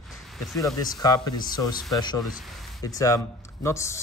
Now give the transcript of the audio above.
The feel of this carpet is so special. It's not.